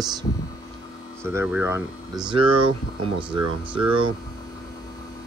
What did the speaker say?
So there we are on the 0, almost 0, 0.